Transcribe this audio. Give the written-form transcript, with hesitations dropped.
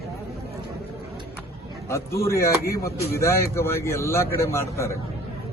ಅದ್ದೂರಿಯಾಗಿ ಮತ್ತು ವಿಧಾಯಕವಾಗಿ ಎಲ್ಲಾ ಕಡೆ ಮಾಡ್ತಾರೆ.